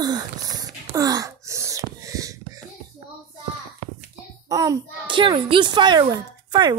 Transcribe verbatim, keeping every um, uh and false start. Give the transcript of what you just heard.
Uh, um, Karen, use fire web. Fire.